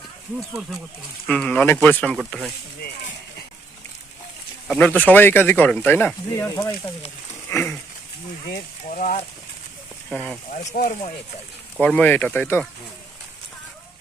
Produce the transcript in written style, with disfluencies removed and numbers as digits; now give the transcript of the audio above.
খুব পরিশ্রম করতে হয়। হুম হুম, অনেক পরিশ্রম করতে হয়। আপনারা তো সবাই এই কাজই করেন, তাই না? জি, সবাই কাজ করে। নিজের করার হ্যাঁ হ্যাঁ আর কর্ম এটাই। কর্ম এটা, তাই তো?